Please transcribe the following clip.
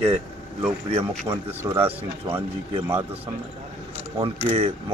के लोकप्रिय मुख्यमंत्री शिवराज सिंह चौहान जी के मार्गदर्शन में उनके।